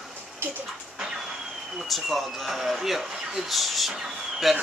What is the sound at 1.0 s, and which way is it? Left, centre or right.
Vehicle, centre.